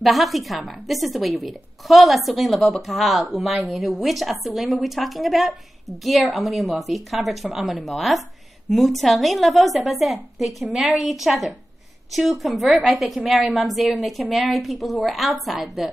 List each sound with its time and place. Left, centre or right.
0.0 s a woman's voice: centre
13.4 s a woman's voice: centre
13.7 s a woman's voice: centre